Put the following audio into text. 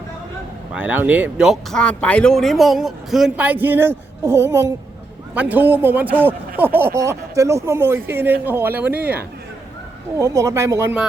ไปแล้วนี้ยกข้ามไปลูกนี้มงคืนไปอีกทีนึงโอ้โหมง มันทูมงมันทูโอ้โหจะลุกมามงอีกทีนึงโอ้โหอะไรวะเนี่ย โอ้โหมงกันไปมงกันมา